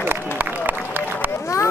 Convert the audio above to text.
No.